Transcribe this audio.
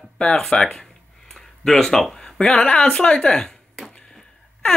Perfect. Dus nou, we gaan het aansluiten.